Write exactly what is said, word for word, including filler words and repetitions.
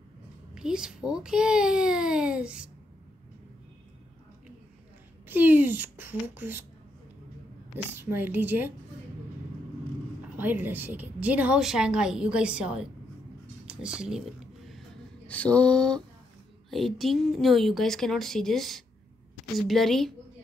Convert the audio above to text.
Please focus. Please focus. This is my D J. Why did I shake it? Jinhao Shanghai. You guys saw it. Let's just leave it. So I think no, you guys cannot see this. It's blurry.